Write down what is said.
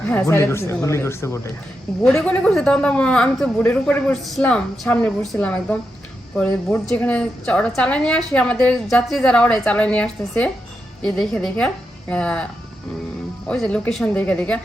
হ্যাঁ, গুলি করছে, গুলি করছে বোটে। বোর্ডে গুলি করছে। তখন তো আমি তো বোর্ডের উপরে বসছিলাম, সামনে বসছিলাম একদম। পরে বোট যেখানে ওরা চালায় নিয়ে আসে, আমাদের যাত্রী যারা ওরাই চালায় নিয়ে আসতেছে, এই দেখে দেখে, ওই যে লোকেশন দেখে দেখে।